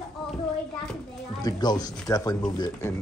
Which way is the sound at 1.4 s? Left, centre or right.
Centre.